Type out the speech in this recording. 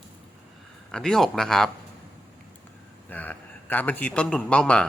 อันที่ 6 นะครับ นะการบัญชีต้นทุนเป้าหมาย